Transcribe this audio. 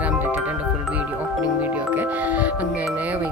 ഇട്ടിട്ടുണ്ട് full video, opening video ഒക്കെ. അങ്ങനെ.